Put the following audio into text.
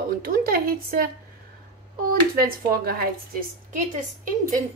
Und Unterhitze. Und wenn es vorgeheizt ist, geht es in den